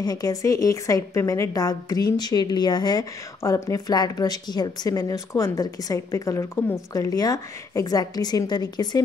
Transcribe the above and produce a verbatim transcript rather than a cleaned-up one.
हैं कैसे। एक साइड पे मैंने dark green shade लिया है और अपने फ्लैट ब्रश की हेल्प से मैंने उसको अंदर की साइड पे कलर को मूव कर लिया। एग्जैक्टली सेम तरीके से।